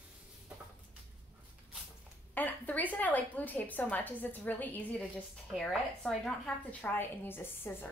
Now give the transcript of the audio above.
And the reason I like blue tape so much is it's really easy to just tear it, so I don't have to try and use a scissor.